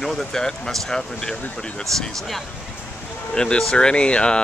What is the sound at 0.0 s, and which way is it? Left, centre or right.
Speech, centre.